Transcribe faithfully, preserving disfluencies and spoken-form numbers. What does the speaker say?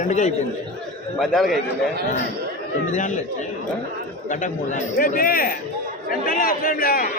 రెండుకే అయిపోయింది. మధ్యాహ్నం అయిపోయింది. తొమ్మిది గంటలు వచ్చి గంటకు మూడు గంటలు.